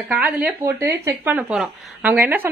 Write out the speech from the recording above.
காதுலயே போட்டு செக் பண்ண போறோம். அவங்க என்ன.